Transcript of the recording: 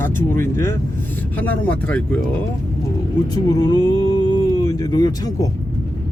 좌측으로 이제 하나로마트가 있고요. 우측으로는 이제 농협 창고.